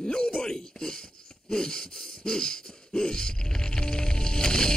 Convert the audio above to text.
Nobody!